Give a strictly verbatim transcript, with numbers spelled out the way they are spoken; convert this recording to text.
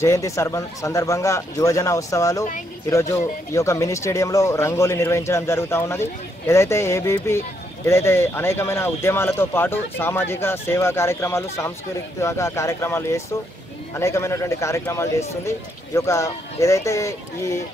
జయంతి సర్వ సందర్భంగా యువజన ఉత్సవాలు ఈరోజు ఈ యొక్క మినీ స్టేడియంలో రంగోలీ నిర్వహించడం జరుగుతూ ఉన్నది. ఏదైతే ఏబీవీపీ ఏదైతే అనేకమైన ఉద్యమాలతో పాటు సామాజిక సేవా కార్యక్రమాలు, సాంస్కృతిక కార్యక్రమాలు చేస్తూ అనేకమైనటువంటి కార్యక్రమాలు చేస్తుంది. ఈ యొక్క ఏదైతే ఈ